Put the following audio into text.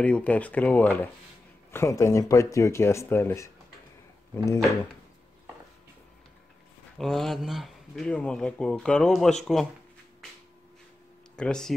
Рилкой вскрывали. Вот они, подтеки остались внизу. Ладно, берем вот такую коробочку. Красивую.